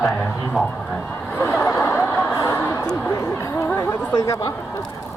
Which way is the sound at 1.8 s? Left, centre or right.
Left.